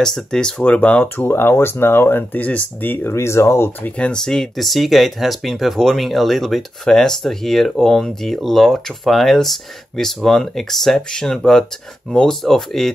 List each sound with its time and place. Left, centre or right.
0.0 s speech: centre
0.7 s speech: left
1.0 s speech: left
2.3 s speech: left
3.1 s speech: left
3.9 s speech: left
4.2 s speech: centre
4.6 s speech: centre